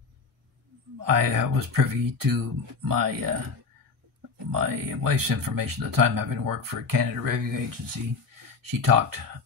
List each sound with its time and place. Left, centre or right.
0.9 s speech: right
4.5 s speech: right